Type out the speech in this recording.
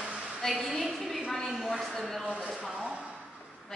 Like, you need to be running more to the middle of the tunnel.